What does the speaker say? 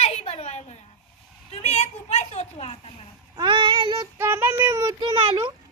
नाही बनवाय मला. तुम्ही एक उपाय सोचवा आता मला. हा, हॅलो, थांबा, मी मुतून आलो.